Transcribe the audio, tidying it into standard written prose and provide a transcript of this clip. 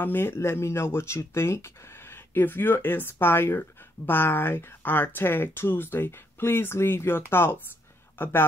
Comment, let me know what you think. If you're inspired by our Tag Tuesday, please leave your thoughts about.